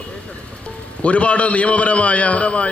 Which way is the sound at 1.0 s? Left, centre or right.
Left.